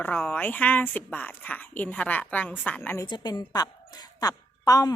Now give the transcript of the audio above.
150 บาทค่ะ อินทระรังสรรค์อันนี้จะเป็นปรับตับป้อม